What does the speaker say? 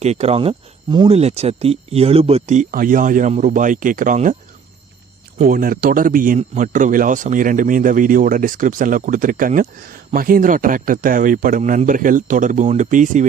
கேட்குறாங்க. 3,75,000 ரூபாய் கேட்குறாங்க. ஓனர் தொடர்பு எண் மற்றும் விலாசம் இரண்டுமே இந்த வீடியோவோட டிஸ்கிரிப்ஷனில் கொடுத்துருக்காங்க. மகேந்திரா டிராக்டர் தேவைப்படும் நண்பர்கள் தொடர்பு கொண்டு பேசி.